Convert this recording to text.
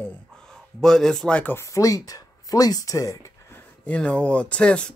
But it's like a FleeceTec, you know, a test.